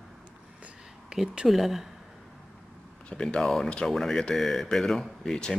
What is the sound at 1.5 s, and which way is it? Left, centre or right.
Speech, centre.